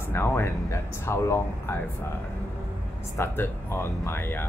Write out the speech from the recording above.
Now, and that's how long I've started on my